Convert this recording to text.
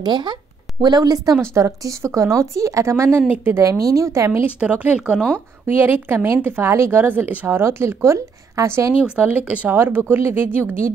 ولو لسه ما اشتركتيش في قناتي أتمنى انك تدعميني وتعملي اشتراك للقناة، ويا ريت كمان تفعلي جرس الإشعارات للكل عشان يوصلك اشعار بكل فيديو جديد.